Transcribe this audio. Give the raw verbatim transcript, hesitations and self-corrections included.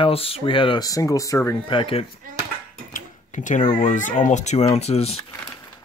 House, we had a single serving packet. Container was almost two ounces.